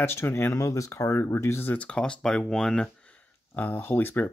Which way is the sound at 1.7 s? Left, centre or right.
Centre.